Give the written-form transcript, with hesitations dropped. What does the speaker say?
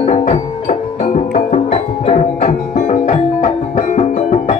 (no speech)